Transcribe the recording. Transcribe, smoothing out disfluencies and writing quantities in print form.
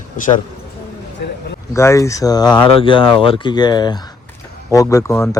ಹುಷಾರು. ಗೈಸ್, ಆರೋಗ್ಯ ವರ್ಕಿಗೆ ಹೋಗ್ಬೇಕು ಅಂತ.